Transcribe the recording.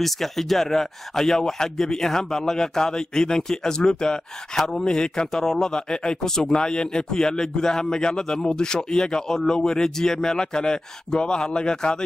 Booliiska Xijaar ayaa waxaa gebi ahaanba laga qaaday ciidankii asluubta xarumihii kantaroolada ee ay ku sugnaayeen ee ku yaalay gudaha magaalada Muqdisho, iyaga oo loo wareejiyey meelo kale. Goobaha laga qaaday.